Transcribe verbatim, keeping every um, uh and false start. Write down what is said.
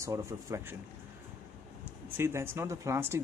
Sort of reflection. See, that's not the plastic.